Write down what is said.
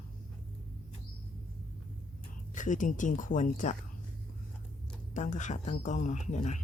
คือจริงๆควรจะ ตั้งกับขาตั้งกล้องเนาะเดี๋ยวนะ